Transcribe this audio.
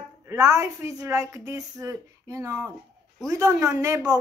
Life is like this, you know, we don't know never.